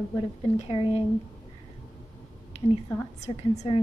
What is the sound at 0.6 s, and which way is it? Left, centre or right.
Speech, left.